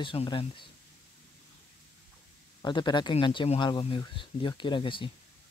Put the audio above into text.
Son grandes. Falta esperar que enganchemos algo, amigos. Dios quiera que sí.